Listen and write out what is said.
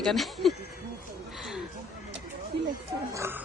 এখানে। কি লেখছে?